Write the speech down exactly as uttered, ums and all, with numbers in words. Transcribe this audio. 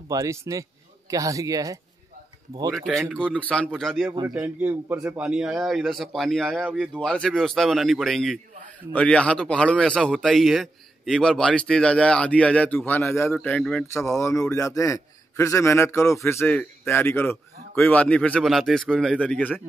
बारिश ने क्या हाल किया है, बहुत पूरे टेंट को नुकसान पहुंचा दिया। पूरे टेंट के ऊपर से पानी आया, इधर से पानी आया। अब ये दोबारा से व्यवस्था बनानी पड़ेगी। और यहाँ तो पहाड़ों में ऐसा होता ही है, एक बार बारिश तेज आ जाए, आंधी आ जाए, तूफान आ जाए तो टेंट वेंट सब हवा में उड़ जाते हैं। फिर से मेहनत करो, फिर से तैयारी करो, कोई बात नहीं, फिर से बनाते हैं इसको नई तरीके से।